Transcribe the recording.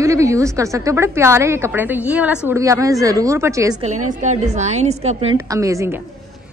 भी यूज़ कर सकते हो, बड़े प्यारे ये कपड़े हैं। तो ये वाला सूट भी आपने ज़रूर परचेज़ कर लेना, इसका डिज़ाइन, इसका प्रिंट अमेजिंग है।